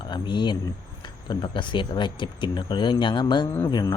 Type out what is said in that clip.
ก็มีต้นผักเกษตรเอาไว้เก็บกิน แล้วก็เลยย่างมาเบิ่งพี่น้องเนาะ